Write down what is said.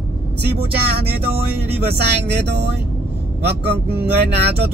Ciputra thế thôi, Riverside thế thôi. Hoặc người nào cho.